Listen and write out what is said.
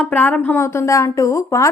ప్రారంభమవుతుందా అంటూ.